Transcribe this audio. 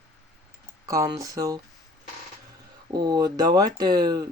Cancel. О, давайте.